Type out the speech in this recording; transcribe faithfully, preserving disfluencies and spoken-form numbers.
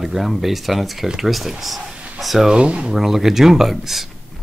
Diagram based on its characteristics. So we're going to look at June bugs.